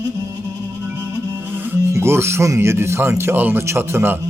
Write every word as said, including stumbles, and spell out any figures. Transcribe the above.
Kurşun yedi sanki alnı çatına.